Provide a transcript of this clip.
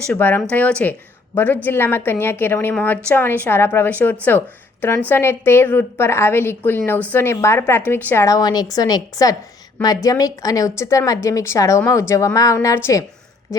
શુભારંભ થયો છે. ભરૂચ જિલ્લામાં કન્યા કેળવણી મહોત્સવ અને શાળા પ્રવેશોત્સવ 313 રૂટ પર આવેલી કુલ 912 પ્રાથમિક શાળાઓ અને 161 માધ્યમિક અને ઉચ્ચતર માધ્યમિક શાળાઓમાં ઉજવવામાં આવનાર છે.